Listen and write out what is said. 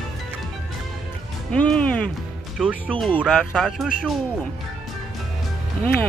Susu, rasa susu.